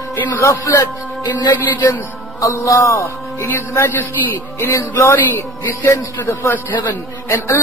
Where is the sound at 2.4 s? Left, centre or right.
Left.